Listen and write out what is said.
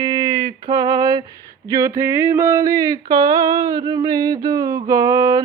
শিখায় জ্যোতি মালিকার মৃদু।